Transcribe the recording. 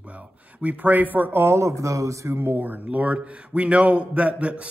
Well. We pray for all of those who mourn. Lord, we know that the